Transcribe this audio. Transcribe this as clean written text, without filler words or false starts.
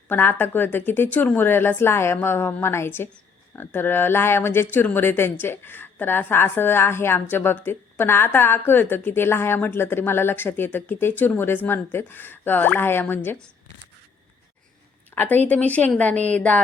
पण आता कळतं की ते चुरमुऱ्यालाच लाह्या म्हणायचे. तर लाह्या म्हणजे चुरमुरे त्यांचे. तर असं असं आहे आमच्या बाबतीत. पण आता कळतं की ते लाह्या म्हटलं तरी मला लक्षात येतं की ते चुरमुरेच म्हणतात लाह्या म्हणजे. आता इथं मी शेंगदाणे, डाळ.